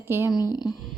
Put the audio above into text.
আমি।